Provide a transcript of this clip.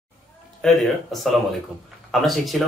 Hey there, আসসালামু আলাইকুম। আমরা শিখছিলাম।